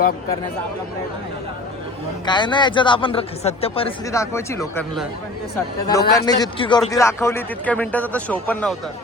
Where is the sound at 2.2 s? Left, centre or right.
Centre.